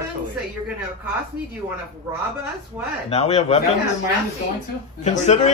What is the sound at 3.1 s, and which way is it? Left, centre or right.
Speech, left.